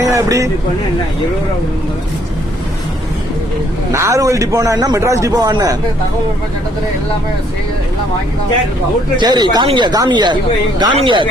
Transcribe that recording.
எப்படி நாகர்கோவில் டிப்போனா என்ன, மெட்ராஸ் டிப்போவா என்ன? தகவல் உரிமை சட்டத்துல எல்லாமே எல்லாம் வாங்கி தான் வச்சிருக்கோம். சரி, காமிங்க காமிங்க காமிங்க.